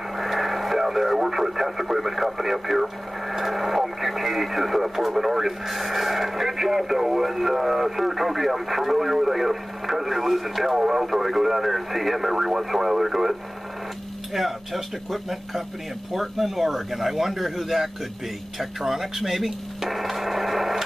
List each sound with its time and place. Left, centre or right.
0.2 s radio: centre
3.3 s speech: centre